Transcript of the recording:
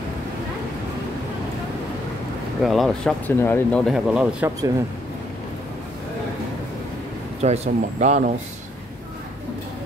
Got a lot of shops in here. I didn't know they have a lot of shops in here. Try some McDonald's.